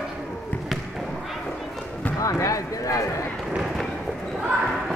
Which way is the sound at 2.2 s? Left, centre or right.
Left.